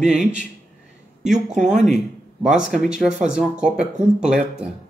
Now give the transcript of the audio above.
Ambiente. E o clone, basicamente, ele vai fazer uma cópia completa.